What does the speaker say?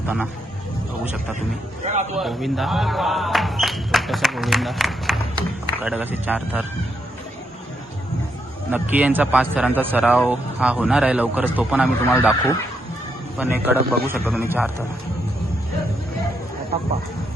होताना बघू शकता तुम्ही. गोविंदा, छोटासा गोविंदा, कडक असे चार थर. नक्की यांचा पाच थरांचा सराव हा होणार आहे लवकरच, तो पण आम्ही तुम्हाला दाखवू. पण हे कडक बघू शकता तुम्ही चार थर.